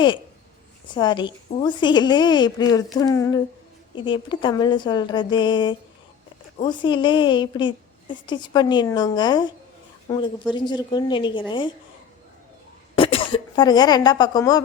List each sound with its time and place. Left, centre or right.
0.9 s a woman's voice: centre
13.0 s speech: left